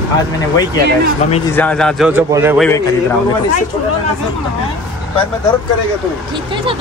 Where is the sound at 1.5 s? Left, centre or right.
Centre.